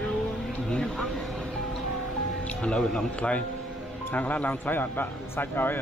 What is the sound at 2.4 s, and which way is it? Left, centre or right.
Speech, centre.